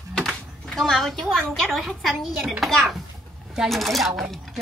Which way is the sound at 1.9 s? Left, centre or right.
Centre.